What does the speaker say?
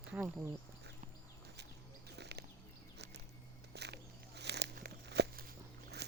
ข้างทางนี้